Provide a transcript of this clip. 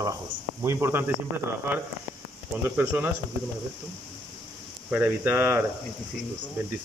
Trabajos. Muy importante siempre trabajar con dos personas, un poquito más recto, para evitar 25.